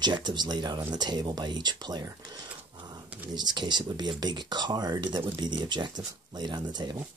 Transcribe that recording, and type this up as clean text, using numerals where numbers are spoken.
Objectives laid out on the table by each player. In this case, it would be a big card that would be the objective laid on the table.